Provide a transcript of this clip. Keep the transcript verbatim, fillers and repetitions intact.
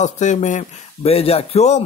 रास्ते में भेजा। क्यों?